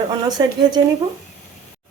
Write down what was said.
অন্য সাইড ভেজে নিব।